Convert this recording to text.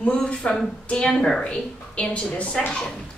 Moved from Danbury into this section.